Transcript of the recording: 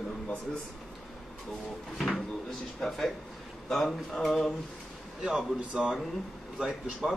Irgendwas ist. So, also richtig perfekt. Dann, ja, würde ich sagen, seid gespannt.